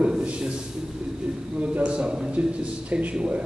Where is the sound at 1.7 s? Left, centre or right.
Right.